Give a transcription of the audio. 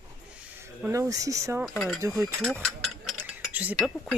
On a aussi ça de retour. Je sais pas pourquoi.